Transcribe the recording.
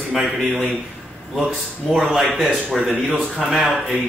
Microneedling looks more like this, where the needles come out and